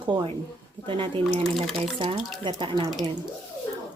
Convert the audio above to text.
Corn. Ito natin yan ilagay sa gata natin.